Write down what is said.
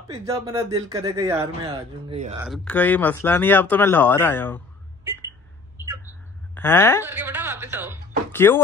जब मेरा दिल करेगा यार मैं आ जाऊंगा यार, कोई मसला नहीं। अब तो मैं लाहौर आया हूँ। हैं? करके बेटा वापस आओ। क्यों?